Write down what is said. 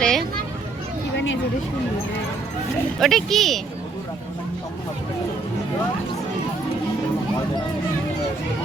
কি বানিয়েছে, এটা সুন্দর। ওটা কি?